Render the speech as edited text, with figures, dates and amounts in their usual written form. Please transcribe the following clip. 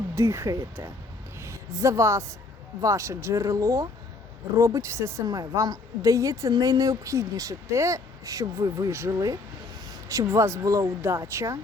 Дихаєте. За вас ваше джерело робить все саме. Вам дається найнеобхідніше те, щоб ви вижили, щоб у вас була удача.